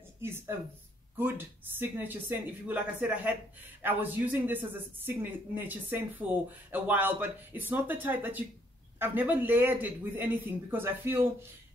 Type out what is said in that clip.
Is a good signature scent, if you will. Like I said, I was using this as a signature scent for a while, but it's not the type that I've never layered it with anything because I feel